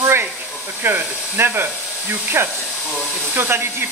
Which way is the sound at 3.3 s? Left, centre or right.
Right.